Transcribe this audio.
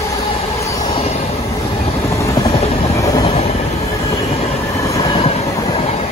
(no speech)